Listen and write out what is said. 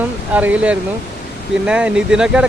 അറിയില്ലായിരുന്നു. പിന്നെ നിതിനൊക്കെ.